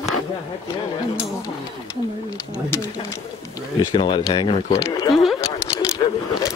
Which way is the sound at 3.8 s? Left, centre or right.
Centre.